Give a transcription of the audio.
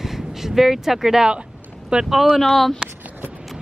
She's very tuckered out. But all in all,